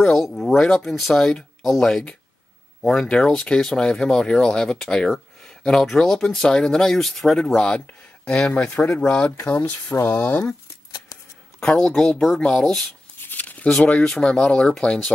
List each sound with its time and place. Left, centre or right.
0.0 s speech: centre
2.8 s speech: centre
8.8 s speech: left
9.8 s speech: left
10.1 s speech: left
11.6 s speech: centre
13.2 s a sound: left
14.0 s speech: centre
14.4 s speech: left